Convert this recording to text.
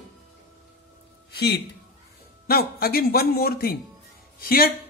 Heat. Now again one more thing. Here.